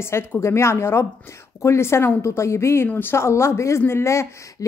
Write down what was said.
يسعدكم جميعا يا رب، وكل سنة وأنتم طيبين، وان شاء الله بإذن الله.